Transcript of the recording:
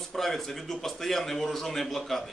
Справиться ввиду постоянной вооруженной блокады.